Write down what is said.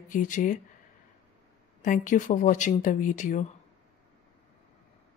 कीजिए। Thank you for watching the video.